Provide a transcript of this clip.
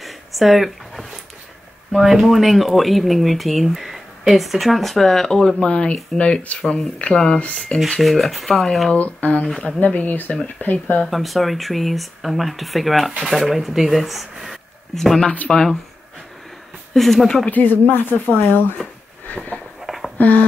So my morning or evening routine is to transfer all of my notes from class into a file, and I've never used so much paper. I'm sorry, trees, I might have to figure out a better way to do this. This is my maths file. This is my properties of matter file.